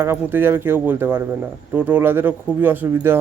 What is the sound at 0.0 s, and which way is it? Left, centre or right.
Speech, centre.